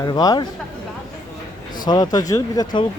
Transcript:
Var. Salatacı, bir de tavuk.